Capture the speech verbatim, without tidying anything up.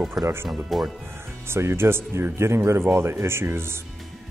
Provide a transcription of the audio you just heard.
Production of the board. So you're just, you're getting rid of all the issues.